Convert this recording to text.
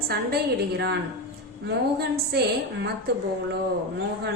சண்டையிடுகிறான். மோகன் சே மத் போலோ. மோகன்.